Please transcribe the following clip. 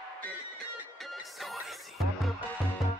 So icy.